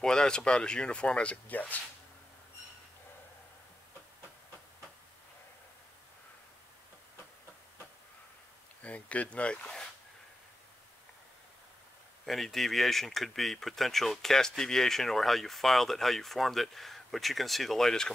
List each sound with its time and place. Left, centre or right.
0.0 s speech: centre
8.8 s speech: left
12.3 s speech: centre